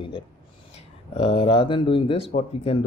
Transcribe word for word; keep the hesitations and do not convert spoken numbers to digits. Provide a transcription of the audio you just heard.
It. Uh, rather than doing this, what we can do